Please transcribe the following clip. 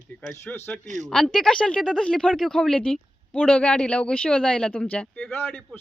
ते काय शो साठी? आणि ती कशाला तिथं तसली फडकी खावली ती पुढं गाडीला उगं शो जायला तुमच्या. ते गाडी.